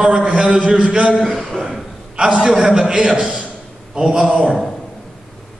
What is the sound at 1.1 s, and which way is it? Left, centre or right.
Speech, centre.